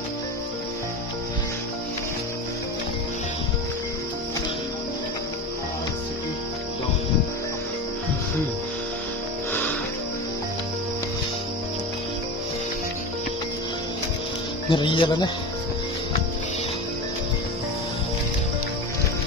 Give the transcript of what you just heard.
Ngeri jalannya.